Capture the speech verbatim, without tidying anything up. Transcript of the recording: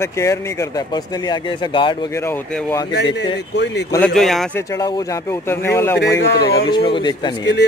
Care नहीं करता है पर्सनली आके, ऐसा गार्ड वगैरह होते हैं वो आके देखते हैं? नहीं, नहीं, नहीं, कोई नहीं, कोई और- मतलब जो यहाँ से चढ़ा वो जहाँ पे उतरने वहीं वाला वहीं उतरेगा, बीच में कोई देखता नहीं है। उसके लिए।